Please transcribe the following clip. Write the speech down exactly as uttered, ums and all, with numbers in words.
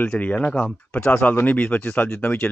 चली जाए ना काम, पचास साल तो नहीं, बीस पच्चीस साल जितना भी चले।